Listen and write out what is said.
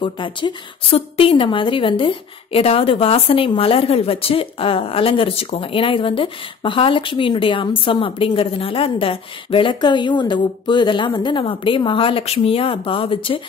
போட்டாச்சு. சுத்தி இந்த மாதிரி வந்து ஏதாவது வாசனை மலர்கள் வச்சு அலங்கரிச்சுக்கோங்க. ஏன்னா இது வந்து மகாலட்சுமியினுடைய அம்சம் அப்படிங்கிறதுனால அந்த விளக்கையும் அந்த உப்பு இதெல்லாம் வந்து நம்ம அப்படியே மகாலட்சுமியா பாவிச்சு.